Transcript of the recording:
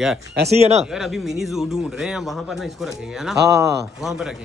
ऐसे ही है ना यार। अभी मिनी जू ढूंढ रहे हैं, वहां पर ना इसको रखेंगे, है ना? हाँ वहां पर रखेंगे।